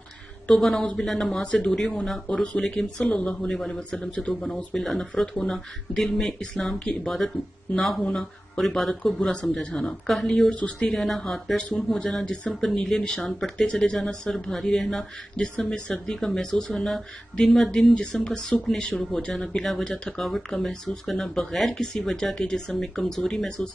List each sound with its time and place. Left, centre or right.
0.5 s speech: centre
1.4 s speech: centre
1.7 s speech: centre
10.0 s speech: centre
10.5 s speech: left
10.9 s speech: centre
15.3 s speech: centre